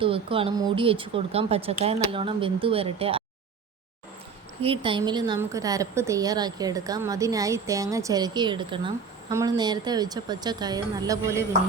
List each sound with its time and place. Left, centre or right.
0.0 s speech: right
4.6 s a woman's voice: right